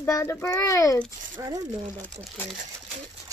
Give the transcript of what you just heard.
About the bridge. I don't know about the bridge.